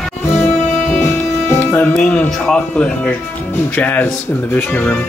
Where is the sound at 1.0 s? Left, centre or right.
Left.